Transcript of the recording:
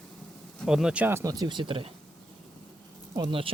Одночасно ці всі три. Одночасно.